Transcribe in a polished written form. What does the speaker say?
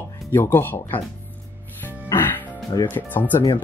有够好看。我就可以从正面。